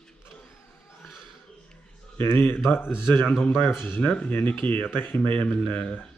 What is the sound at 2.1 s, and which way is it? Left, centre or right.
Speech, left.